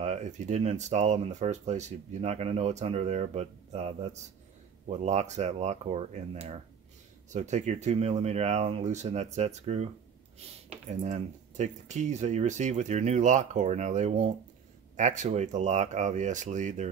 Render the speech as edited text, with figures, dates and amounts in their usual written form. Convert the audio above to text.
If you didn't install them in the first place, you're not going to know what's under there, but that's what locks that Lockcore in there. So take your 2mm Allen, loosen that set screw, and then take the keys that you receive with your new Lockcore. Now they won't actuate the lock, obviously.